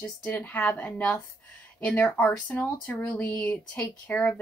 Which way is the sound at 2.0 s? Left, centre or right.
Centre.